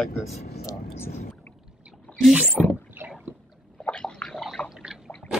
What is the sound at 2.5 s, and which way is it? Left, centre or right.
Speech, left.